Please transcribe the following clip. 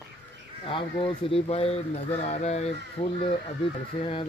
आपको सिटी पाई नज़र आ रहा है फुल अभी से हैं।